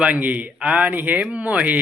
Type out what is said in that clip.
शुभांगी आणि हे मोहित.